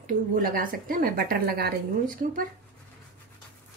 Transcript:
तो वो लगा सकते हैं। मैं बटर लगा रही हूँ इसके ऊपर।